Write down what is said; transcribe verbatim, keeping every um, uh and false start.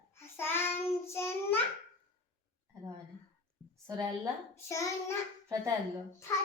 Sanjana. Va bene. Sorella. Sono. Fratello.